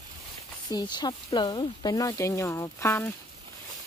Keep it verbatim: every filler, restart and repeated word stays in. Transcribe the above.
Xì sắp lỡ bên nó chạy nhỏ phan.